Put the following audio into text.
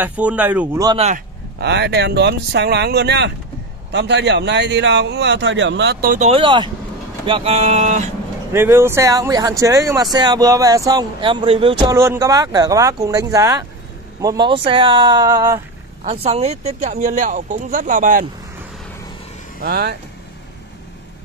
Full đầy đủ luôn này. Đấy, đèn đóm sáng loáng luôn nhá. Tầm thời điểm này thì là cũng thời điểm tối tối rồi. Việc review xe cũng bị hạn chế, nhưng mà xe vừa về xong em review cho luôn các bác để các bác cùng đánh giá. Một mẫu xe ăn xăng ít, tiết kiệm nhiên liệu cũng rất là bền. Đấy.